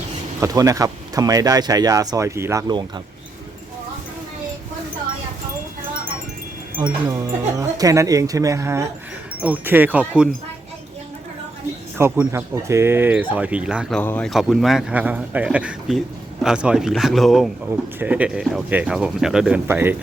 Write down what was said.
ขอโทษนะครับทำไมได้ฉายาซอยผีลากโลงครับ อ๋อข้างในคนซอยอะเขาทะเลาะกัน อ๋อเหรอแค่นั้นเองใช่ไหมฮะ โอเคขอบคุณ บ้านใกล้เคียงเขาทะเลาะกัน ขอบคุณครับ โอเค ซอยผีลากลอย ขอบคุณมากครับเอ้ยผีซอยผีลากโลงโอเค โอเคครับผมเดี๋ยวเราเดินไป